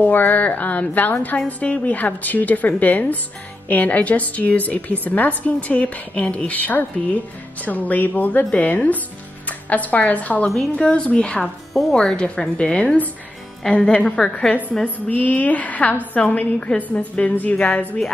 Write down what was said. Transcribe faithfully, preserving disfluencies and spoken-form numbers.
For um, Valentine's Day, we have two different bins, and I just use a piece of masking tape and a Sharpie to label the bins. As far as Halloween goes, we have four different bins. And then for Christmas, we have so many Christmas bins, you guys. We